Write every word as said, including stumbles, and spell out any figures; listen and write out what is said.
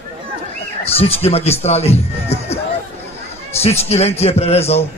Всички магистрали, всички ленти е пререзал.